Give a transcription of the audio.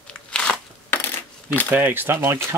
These bags don't like